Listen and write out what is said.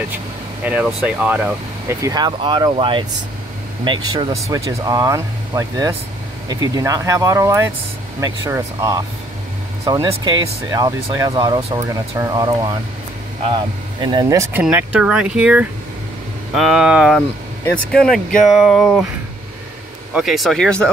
And it'll say auto. If you have auto lights, make sure the switch is on like this. If you do not have auto lights, make sure it's off. So in this case, it obviously has auto, so we're gonna turn auto on. And then this connector right here, it's gonna go, okay, so here's the